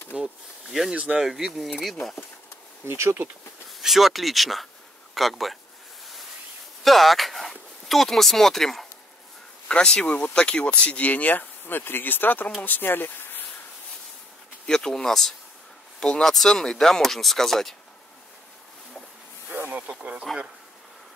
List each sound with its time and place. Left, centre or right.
0.1 s speech: centre
0.7 s speech: centre
0.9 s speech: centre
1.2 s speech: centre
2.8 s speech: right
3.8 s speech: centre
6.8 s speech: centre
9.7 s speech: centre; by 13.5 s left
14.7 s speech: centre
20.0 s speech: right